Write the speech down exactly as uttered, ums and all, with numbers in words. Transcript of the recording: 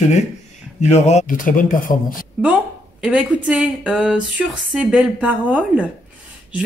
Il aura de très bonnes performances. Bon, et eh ben écoutez, euh, sur ces belles paroles, je